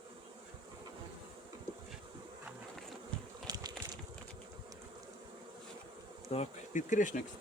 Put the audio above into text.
Так, підкришник.